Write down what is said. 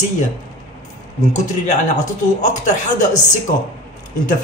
من كتر اللي يعني عطته أكتر حدا الثقة. انت.